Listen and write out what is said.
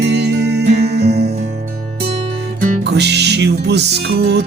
Кущі в бузку.